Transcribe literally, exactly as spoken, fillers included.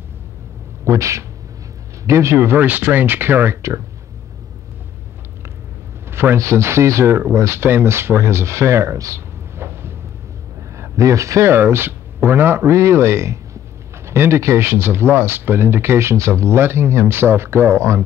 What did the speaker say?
which gives you a very strange character. For instance, Caesar was famous for his affairs. The affairs were not really indications of lust, but indications of letting himself go on.